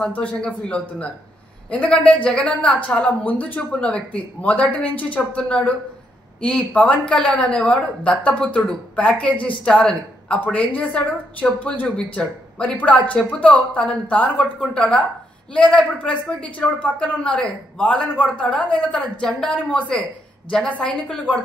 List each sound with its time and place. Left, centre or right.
0.1 s a man's voice: centre